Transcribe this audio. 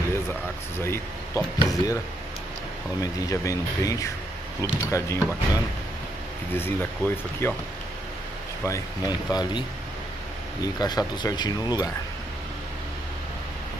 Beleza, Axos aí, topzera. O rolamento já vem no pente, lubrificadinho bacana. Kidezinho da coifa aqui, ó. A gente vai montar ali e encaixar tudo certinho no lugar.